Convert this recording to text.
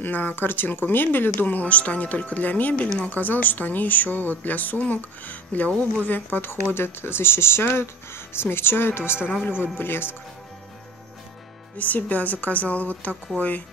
На картинку мебели думала, что они только для мебели, но оказалось, что они еще вот для сумок, для обуви подходят, защищают, смягчают, восстанавливают блеск. Для себя заказала вот такой.